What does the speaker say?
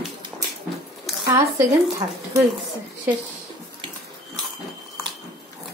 First, second, third হয়ে গেছে, শেষ।